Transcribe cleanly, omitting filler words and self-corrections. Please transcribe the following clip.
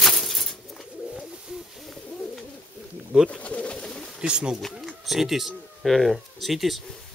Good. This no good. See this? Yeah. See this?